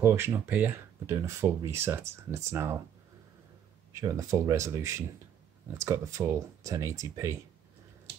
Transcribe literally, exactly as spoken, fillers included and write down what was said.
Portion up here, we're doing a full reset and it's now showing the full resolution. It's got the full ten eighty p.